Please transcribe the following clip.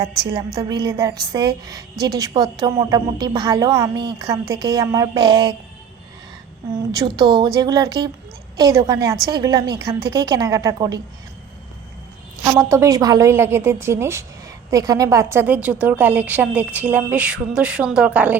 যাচ্ছিলাম। তো বিলেদার্সে জিনিসপত্র মোটামুটি ভালো। আমি এখান থেকেই আমার ব্যাগ, জুতো যেগুলো আর কি এই দোকানে আছে, এগুলো আমি এখান থেকেই কেনাকাটা করি। আমার তো বেশ ভালোই লাগে এদের জিনিস। তো এখানে বাচ্চাদের জুতোর কালেকশান দেখছিলাম, বেশ সুন্দর সুন্দর কালেকশন।